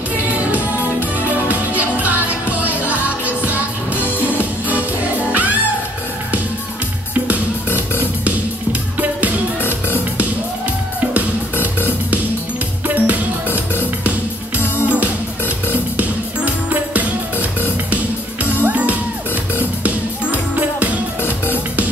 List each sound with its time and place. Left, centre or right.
0.5 s music: right
11.6 s music: right
14.9 s music: right